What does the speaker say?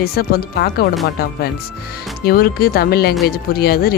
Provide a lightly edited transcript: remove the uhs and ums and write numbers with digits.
ரிஷப் வந்து பார்க்க விட மாட்டான் ஃப்ரெண்ட்ஸ். இவருக்கு தமிழ் லாங்குவேஜ் புரியாது.